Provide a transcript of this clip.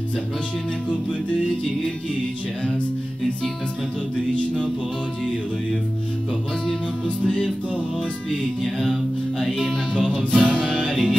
За гроші не купити тільки час. Він всіх нас методично поділив. Когось він опустив, когось підняв, а є на кого взагалі.